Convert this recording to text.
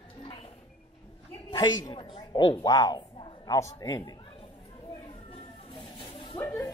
Peyton. Oh, wow. Outstanding.